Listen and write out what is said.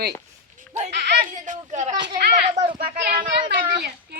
બરોબર ઉભા કરવાના હોય તો.